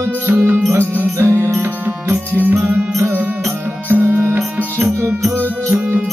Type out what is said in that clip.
खोज्छु भन्दै दुखी मात्र पार्छ, सुख खोज्छु।